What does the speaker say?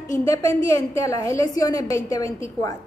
Independiente a las elecciones 2024.